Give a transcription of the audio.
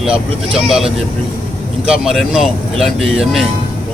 అభివృద్ధి చెందాలని చెప్పి ఇంకా మరెన్నో ఇలాంటివన్నీ.